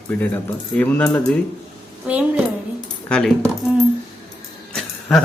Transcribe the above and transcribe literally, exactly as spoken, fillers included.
బిడ్డ డబ్బా ఏముంది అందులో? అది ఏం లేదు. ఖాళీ. ఉమ్.